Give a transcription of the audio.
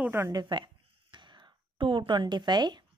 225, 225.